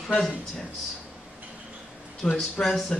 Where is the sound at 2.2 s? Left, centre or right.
Centre.